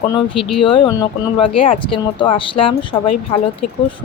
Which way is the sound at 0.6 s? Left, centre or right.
Centre.